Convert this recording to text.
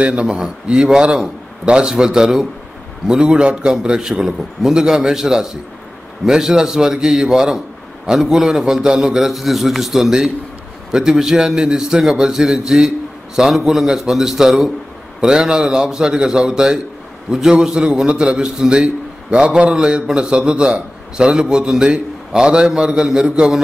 నమః. ఈ వారం రాశి ఫలితాలు mulugu.com ప్రేక్షకులకు. ముందుగా మేషరాశి. మేషరాశి వారికి ఈ వారం అనుకూలమైన ఫలితాలను గ్రహస్థితి సూచిస్తుంది. ప్రతి విషయాన్ని నిశితంగా పరిశీలించి సానుకూలంగా స్పందిస్తారు. ప్రయాణాలు లాభసాటిగా సాగుతాయి. ఉద్యోగస్తులకు ఉన్నతి లభిస్తుంది. వ్యాపారంలో ఏర్పడిన స్తబ్దత సడలిపోతుంది. ఆదాయ మార్గాలు మెరుగ్గా ఉన్న